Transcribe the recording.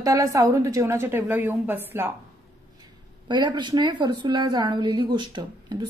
स्वतःला सावरून तो जेवणाच्या टेबलावर येऊन बसला. पहिला प्रश्न आहे, फरसूला जाणवलेली गोष्ट.